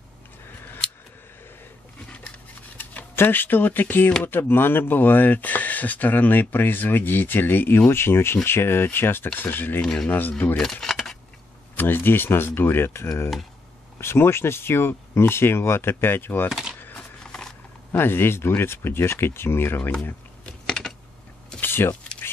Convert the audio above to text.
Так что вот такие вот обманы бывают со стороны производителей. И очень-очень часто, к сожалению, нас дурят. Здесь нас дурят с мощностью не 7 ватт, а 5 ватт. А здесь дурят с поддержкой диммирования. Все.